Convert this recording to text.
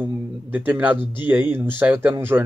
determinado dia aí, não saiu até num jornal.